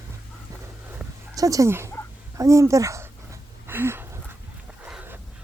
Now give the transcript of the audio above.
천천히. 아니, 힘들어.